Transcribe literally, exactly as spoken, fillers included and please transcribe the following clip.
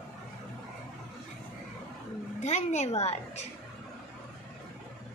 धन्यवाद।